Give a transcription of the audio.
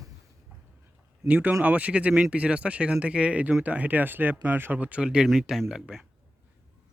New town আবাসিকের যে main পিচের রাস্তা, সেখান থেকে এই জমিটা হেঁটে আসলে আপনার সর্বোচ্চ 1.5 মিনিট টাইম লাগবে।